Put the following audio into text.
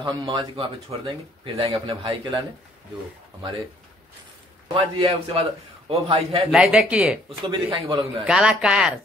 हम मामा जी को वहाँ पे छोड़ देंगे, फिर जाएंगे अपने भाई के लाने जो हमारे मामा जी है। उसके बाद वो भाई है नहीं देखिए उसको भी दिखाएंगे ब्लॉग में। कलाकार।